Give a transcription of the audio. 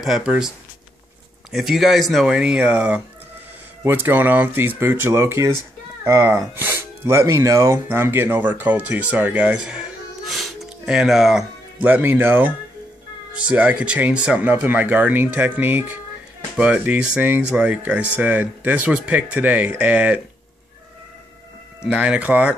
Peppers. If you guys know any what's going on with these Bhut Jolokias, let me know. I'm getting over a cold too, sorry guys. And let me know so I could change something up in my gardening technique. But these things, like I said, this was picked today at 9 o'clock.